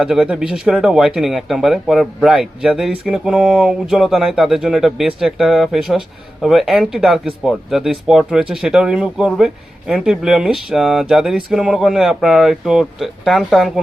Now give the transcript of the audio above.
কার্যকারিতা, বিশেষ করে এটা হোয়াইটেনিং এক নম্বরে। পরে ব্রাইট, যাদের স্কিনে কোনো উজ্জ্বলতা নাই তাদের জন্য এটা বেস্ট একটা ফেস ওয়াশ। তারপরে anti dark spot, যাদের স্পট রয়েছে সেটাও রিমুভ করবে। অ্যান্টি ব্লেমিশ, যাদের স্কিনে মনে করেন আপনার একটু টান টান কোনো